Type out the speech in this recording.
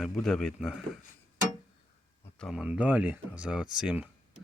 Буде видно. Отам он далі, за оцим.